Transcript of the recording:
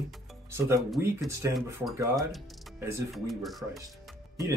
So that we could stand before God as if we were Christ. He didn't.